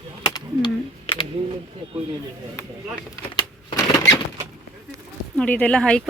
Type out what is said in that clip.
ನೋಡಿ, ಇದೆಲ್ಲ ಹೈ.